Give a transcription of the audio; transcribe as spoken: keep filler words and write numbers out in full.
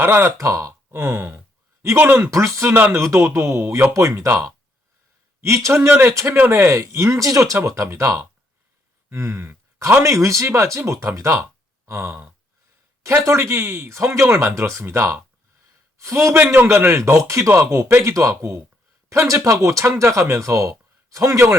마라나타. 어. 이거는 불순한 의도도 엿보입니다. 이천 년의 최면에 인지조차 못합니다. 음, 감히 의심하지 못합니다. 어. 캐톨릭이 성경을 만들었습니다. 수백 년간을 넣기도 하고 빼기도 하고 편집하고 창작하면서 성경을